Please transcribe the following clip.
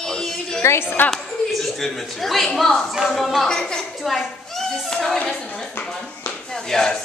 Grace, up. This is good material. Wait, Mom, Mom, Mom, Mom. Do I, this What are we missing? We're missing one. Yes.